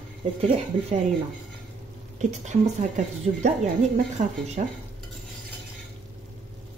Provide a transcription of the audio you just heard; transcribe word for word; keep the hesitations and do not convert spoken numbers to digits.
تريح بالفرينه كي تتحمص هكا في الزبدة، يعني ما تخافوش.